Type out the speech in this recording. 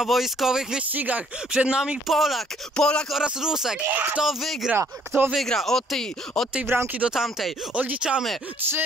Wojskowych wyścigach. Przed nami Polak, Polak oraz Rusek. Kto wygra? Kto wygra? Od tej bramki do tamtej. Odliczamy. 3,